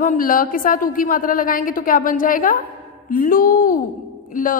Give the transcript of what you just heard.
हम ल के साथ ऊ की मात्रा लगाएंगे तो क्या बन जाएगा? लू। ल।